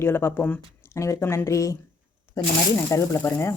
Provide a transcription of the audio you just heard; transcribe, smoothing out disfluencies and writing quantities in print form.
வீடியோவில் பார்ப்போம். அனைவருக்கும் நன்றி. இந்த மாதிரி நான் கருவேப்பிலை பாருங்கள்.